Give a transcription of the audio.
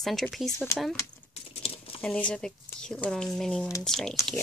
Centerpiece with them. And these are the cute little mini ones right here.